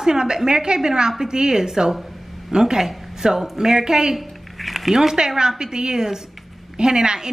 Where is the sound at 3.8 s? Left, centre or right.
Right.